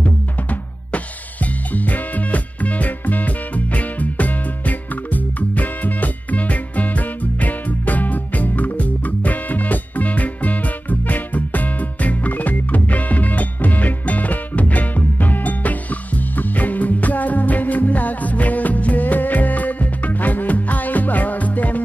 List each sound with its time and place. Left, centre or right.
0.0 s drum kit: left